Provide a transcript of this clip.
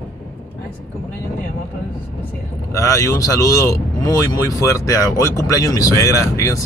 Ay, es el cumpleaños de mi mamá, pero es especial. Ah, y un saludo muy, muy fuerte. Hoy cumpleaños mi suegra, fíjense.